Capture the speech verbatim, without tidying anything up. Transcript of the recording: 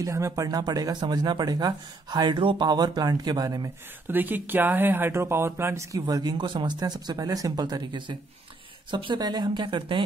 लिए हमें पढ़ना पड़ेगा, समझना पड़ेगा hydro power plant के बारे में। तो देखिए क्या है hydro power plant, इसकी वर्किंग को समझते हैं सबसे पहले सिंपल तरीके से। सबसे पहले हम क्या करते हैं,